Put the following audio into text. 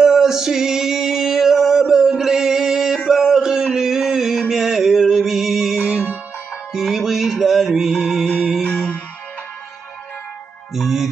suis aveuglé par une lumière vive qui brise la nuit.